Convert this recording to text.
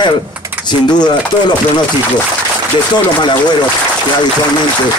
Sin duda, todos los pronósticos de todos los malagüeros que habitualmente